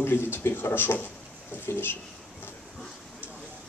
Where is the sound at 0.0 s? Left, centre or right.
Left.